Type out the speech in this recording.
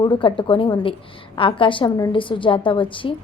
గూడు కట్టుకొని ఉంది. ఆకాశం నుండి సుజాత వచ్చి.